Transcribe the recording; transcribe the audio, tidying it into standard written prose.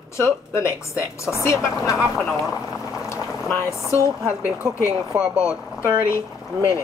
To the next step. So see you back in a half an hour. My soup has been cooking for about 30 minutes.